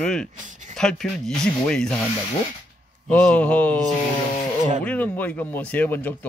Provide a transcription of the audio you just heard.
탈피를 25회 이상 한다고? 어허, 25년 쉽지 않은데. 우리는 뭐 이거 뭐 세 번 적도.